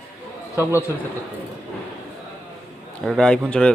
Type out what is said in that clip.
সবগুলো ছবি sir check করবো। এটা আইফোন ছাড়া।